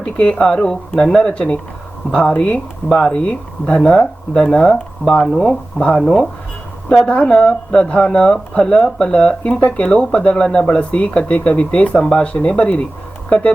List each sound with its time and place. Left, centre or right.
0.0 s speech: centre